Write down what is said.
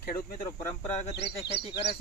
ખેડૂત મિત્રો પરંપરાગત રીતે ખેતી કરે છે.